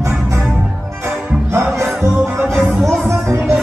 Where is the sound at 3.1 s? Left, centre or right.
Right.